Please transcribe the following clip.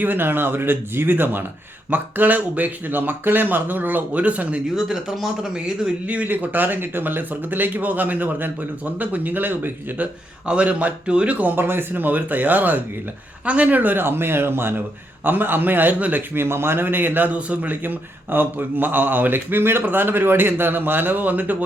ജീവനാണ്, അവരുടെ ജീവിതമാണ്. മക്കളെ ഉപേക്ഷിച്ചിട്ടുള്ള, മക്കളെ മറന്നുകൊണ്ടുള്ള ഒരു സംഗതി ജീവിതത്തിൽ എത്രമാത്രം ഏത് വലിയ വലിയ കൊട്ടാരം കിട്ടും, അല്ലെങ്കിൽ സ്വർഗത്തിലേക്ക് പോകാമെന്ന് പറഞ്ഞാൽ പോലും സ്വന്തം കുഞ്ഞുങ്ങളെ ഉപേക്ഷിച്ചിട്ട് അവർ മറ്റൊരു കോംപ്രമൈസിനും അവർ തയ്യാറാകുകയില്ല. അങ്ങനെയുള്ള ഒരു അമ്മയാണ് മാനവ്. അമ്മയായിരുന്നു ലക്ഷ്മിയമ്മ. മാനവിനെ എല്ലാ ദിവസവും വിളിക്കും. ലക്ഷ്മിയമ്മയുടെ പ്രധാന പരിപാടി എന്താണ്? മാനവ് വന്നിട്ട്.